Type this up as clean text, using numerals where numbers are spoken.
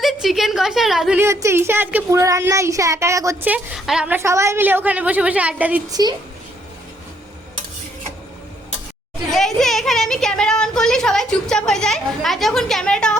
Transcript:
Chicken কষার রাঁধুনি হচ্ছে ঈশা। আজকে পুরো রান্না ঈশা একা একা করছে, আর আমরা সবাই মিলে ওখানে বসে বসে আড্ডা দিচ্ছি। এই যে এখানে আমি ক্যামেরা অন করলে সবাই চুপচাপ হয়ে যায়, আর যখন ক্যামেরাটা অফ